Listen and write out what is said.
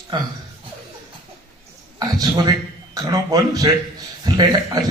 હા, આજ સુધી ઘણું બોલ્યું છે, એટલે આજે.